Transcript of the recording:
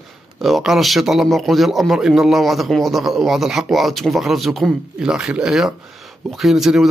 وقال الشيطان لما قضي الأمر إن الله وعدكم وعد الحق ووعدتكم فأخلفتكم إلى آخر الآية. وكاين ثاني.